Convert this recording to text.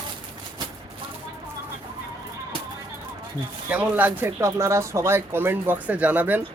কেমন লাগছে একটু আপনারা সবাই কমেন্ট বক্সে জানাবেন।